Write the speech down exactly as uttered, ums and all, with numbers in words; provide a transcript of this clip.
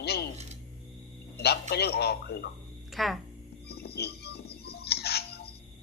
ยังดับก็ยังออกคือ ค่ะ อืม